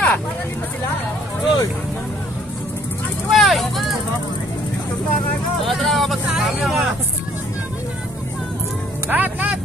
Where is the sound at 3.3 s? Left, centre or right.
Centre.